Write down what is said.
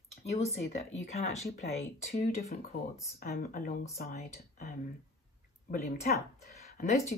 You will see that you can actually play two different chords alongside William Tell. And those two